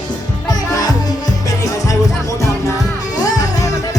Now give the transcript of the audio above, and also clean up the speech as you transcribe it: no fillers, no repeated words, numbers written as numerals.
ครับเป็นเอกชัยเวอร์ชันมดดำนะ เออ